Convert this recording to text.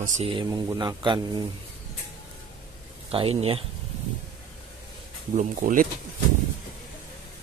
Masih menggunakan kain ya, belum kulit.